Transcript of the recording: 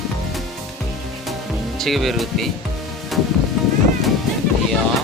మంచిగా పెరుగుద్ది. అయ్యో.